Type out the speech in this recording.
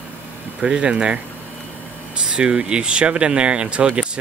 You put it in there. So you shove it in there until it gets to